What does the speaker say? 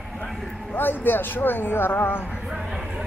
Right there, showing you around.